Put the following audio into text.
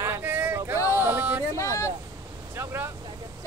Balik kiri emang ada. Siap, gerak.